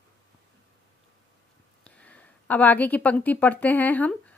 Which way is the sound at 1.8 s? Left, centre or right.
Centre.